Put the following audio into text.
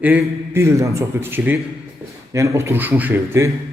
Ev bir ildən çoxdur tikilib, yəni oturuşmuş evdir.